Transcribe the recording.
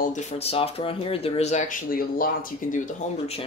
All different software on here. There is actually a lot you can do with the Homebrew channel.